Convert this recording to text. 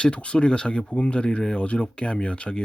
독수리가 자기 보금자리를 어지럽게 하며 자기.